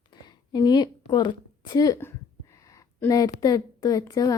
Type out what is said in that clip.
ഇനി കുറച്ച് നേരത്തെ എടുത്ത് വെച്ച.